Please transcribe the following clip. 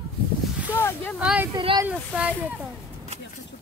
А, это реально Саня там.